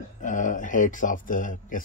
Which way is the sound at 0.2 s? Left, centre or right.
Left.